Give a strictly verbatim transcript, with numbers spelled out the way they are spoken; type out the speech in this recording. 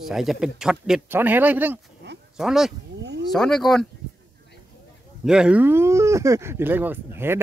สายจะเป็นช็อตเด็ดสอนแหเลยพี่เท่ง สอนเลย สอนไว้ก่อน เนี่ยฮือพี่เล็กบอกแห